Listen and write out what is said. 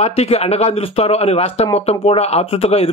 పార్టీకి అండగా నిలుస్తారో అని రాష్ట్రం మొత్తం కూడా ఆతృతగా ఎదురు.